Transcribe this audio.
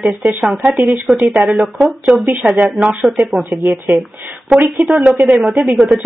টেস্টের সংখ্যা 30,13,24,900-তে পৌঁছে গিয়েছে। পরীক্ষিত লোকেদের মধ্যে বিগত।